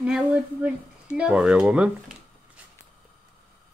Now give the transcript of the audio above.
Now would look. Warrior Woman.